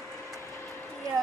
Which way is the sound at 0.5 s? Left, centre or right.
Left.